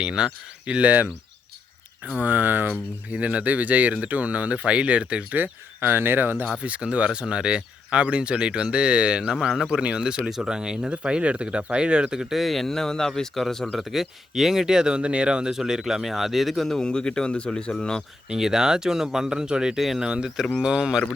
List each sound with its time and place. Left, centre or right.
0.0 s speech: centre
2.1 s speech: right
5.4 s speech: right
6.6 s speech: right
12.2 s speech: centre
13.7 s speech: centre
18.3 s speech: centre